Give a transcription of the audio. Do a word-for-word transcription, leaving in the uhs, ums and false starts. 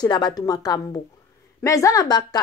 Bato makambo, mais eza na.